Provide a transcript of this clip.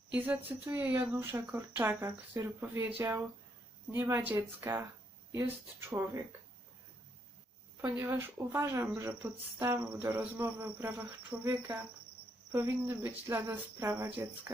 I zacytuję Janusza Korczaka, który powiedział: nie ma dziecka, jest człowiek. Ponieważ uważam, że podstawą do rozmowy o prawach człowieka powinny być dla nas prawa dziecka.